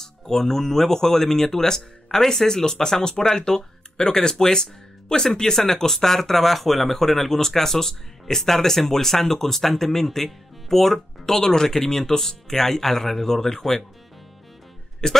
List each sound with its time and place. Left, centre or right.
0.0 s speech: centre
15.0 s speech: left